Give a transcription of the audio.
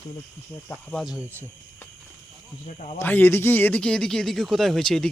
কিসের একটা আওয়াজ হয়েছে, কিসের একটা আওয়াজ। ভাই এদিকে এদিকে এদিকে এদিকে কোথায় হয়েছে? এদিকে।